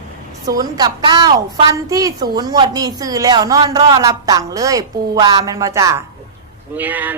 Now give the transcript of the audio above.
0 กับ 9 ฟันที่ 0 งวดนี้ซื้อแล้วนอนรอรับตังค์เลย ปูว่าแม่นบ่จ้า แม่น